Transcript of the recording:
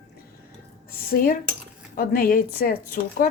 Сир, одне яйце, цукор.